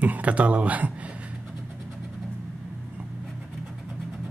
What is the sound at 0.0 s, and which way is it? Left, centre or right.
Speech, right.